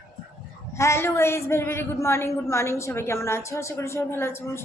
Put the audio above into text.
Hello guys, very very good morning, good morning. সবাই কেমন আছো? আশা করি সবাই ভালো আছো।